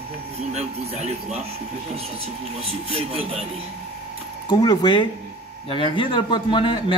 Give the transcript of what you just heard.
Vous-même, vous allez voir. Je peux garder. Comme vous le voyez, il n'y avait rien dans le porte-monnaie, mais